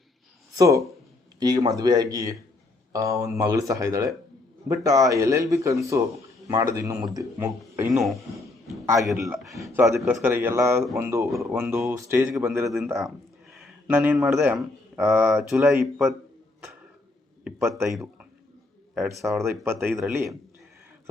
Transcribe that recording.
So ಈಗ ಮದುವೆಯಾಗಿ ಒಂದು ಮಗಳು ಸಹ ಇದ್ದಾಳೆ. ಬಟ್ ಆ LLB ಕನಸು ಮಾಡೋದು ಇನ್ನೂ ಆಗಿರಲಿಲ್ಲ. ಸೊ ಅದಕ್ಕೋಸ್ಕರ ಎಲ್ಲ ಒಂದು ಒಂದು ಸ್ಟೇಜ್ಗೆ ಬಂದಿರೋದ್ರಿಂದ ನಾನೇನು ಮಾಡಿದೆ, ಜುಲೈ 25, 2025ರಲ್ಲಿ.